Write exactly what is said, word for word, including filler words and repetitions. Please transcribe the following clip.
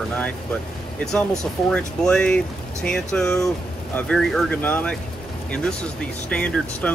Knife, but it's almost a four inch blade, Tanto, uh, very ergonomic, and this is the standard stone.